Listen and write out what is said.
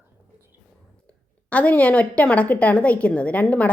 അതിന് ഞാൻ ഒറ്റ മടക്കിട്ടാണ് തയ്ക്കുന്നത്. രണ്ട്.